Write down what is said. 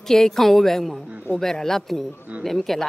Ke kan wo bɛ ŋmɔ, wo bɛ ra la pin, nɛ mi kɛ la.